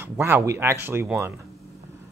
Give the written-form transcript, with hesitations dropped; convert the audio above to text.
Wow, we actually won.